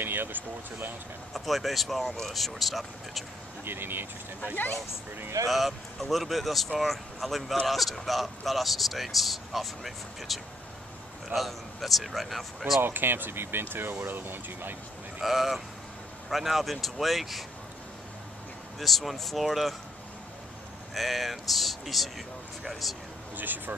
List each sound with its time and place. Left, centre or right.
0.0 s speech: right
1.3 s speech: centre
3.6 s speech: right
5.5 s speech: centre
12.8 s speech: right
15.2 s speech: centre
18.8 s speech: centre
20.9 s speech: centre
23.3 s speech: right